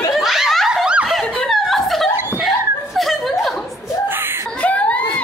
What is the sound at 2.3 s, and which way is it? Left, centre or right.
Chuckle, centre.